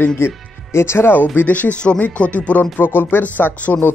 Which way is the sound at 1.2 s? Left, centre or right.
Left.